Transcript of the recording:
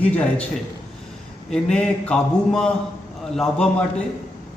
જાય છે, એને કાબૂમાં લાવવા માટે.